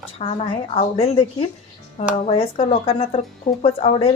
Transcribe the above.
छान आहे, आवडेल देखील. वयस्कर लोकांना तर खूपच आवडेल.